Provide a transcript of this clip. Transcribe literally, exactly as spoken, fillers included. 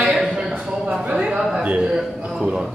Her toe got fucked up after. Yeah, cool on.